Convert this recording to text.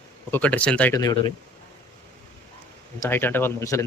ఒక్కొక్క డ్రెస్ ఎంత హైట్ ఉంది చూడరు. ఎంత హైట్ అంటే వాళ్ళు మనుషులు.